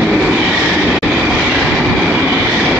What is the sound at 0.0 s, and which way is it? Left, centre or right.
Train, centre.